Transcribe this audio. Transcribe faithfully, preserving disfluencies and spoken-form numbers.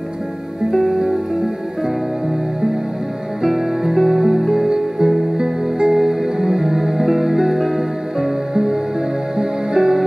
(no speech)